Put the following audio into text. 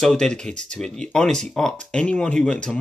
So dedicated to it. You honestly, ask anyone who went to